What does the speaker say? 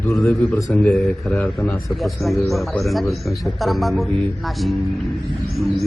दुर्दैवी प्रसंग आहे. खऱ्या अर्थानं असा प्रसंग व्यापाऱ्यांवर किंवा शेतकऱ्यांवरही म्हणजे.